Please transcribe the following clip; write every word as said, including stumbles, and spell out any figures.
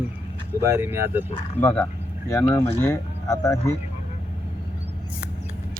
तू बाहेर ये, मी आज जातो. बघा, यानं म्हणजे आता हे.